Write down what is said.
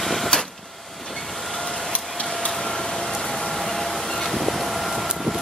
(no speech)